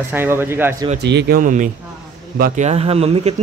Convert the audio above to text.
साईं बाबा जी का आशीर्वाद चाहिए, क्यों मम्मी? बाकी हाँ मम्मी कितने।